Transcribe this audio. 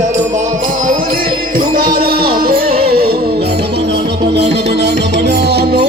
Mauli Tukaram. Dnyanoba Dnyanoba Dnyanoba Dnyanoba.